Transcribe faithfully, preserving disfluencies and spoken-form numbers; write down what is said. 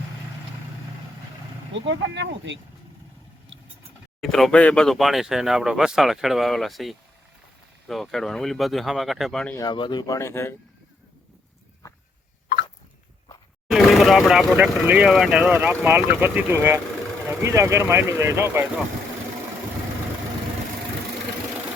તમને શું થઈ? મિત્રો, બે બધું પાણી છે ને આપણે વસાળ ખેડવા આવેલા છે. જો ખેડવાનું ઓલી બાજુ સામા કાંઠે પાણી, આ બાજુ પાણી છે. મિત્રો, આપણે આપણું ટ્રેક્ટર લઈ આવ્યા ને રાપમાં હાલતું કરી દીધું છે અને બીજા ઘરમાં હાલ્યું જાય છો ભાઈ. તો.